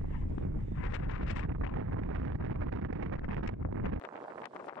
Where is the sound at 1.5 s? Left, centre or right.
Right.